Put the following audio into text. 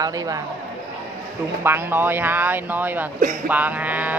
នេះបាទ ទូងបាំងណយហើយណយបាទ ទូងបាំង។